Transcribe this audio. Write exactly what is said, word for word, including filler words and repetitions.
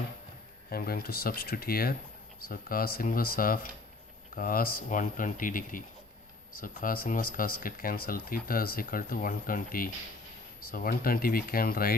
I am going to substitute here. So cos inverse of cos one twenty degree. So cos inverse cos get cancelled, theta is equal to one twenty. So one twenty we can write.